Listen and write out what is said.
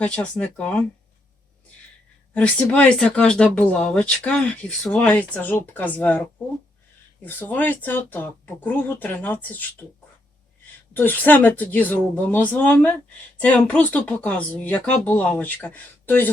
Часника. Розстібається кожна булавочка і всувається жопка зверху. І всувається отак, по кругу 13 штук. Тобто все ми тоді зробимо з вами. Це я вам просто показую, яка булавочка. Тобто